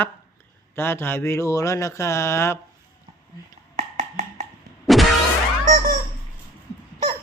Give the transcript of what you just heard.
บ ตาถ่ายวีดีโอแล้วนะครับ